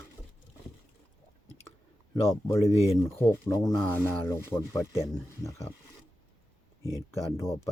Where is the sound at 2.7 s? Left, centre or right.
Centre.